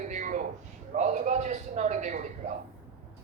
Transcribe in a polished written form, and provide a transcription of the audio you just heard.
దేవుడు, రాజుగా చేస్తున్నాడు దేవుడు ఇక్కడ.